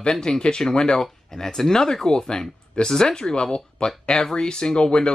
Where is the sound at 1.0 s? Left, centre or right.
Centre.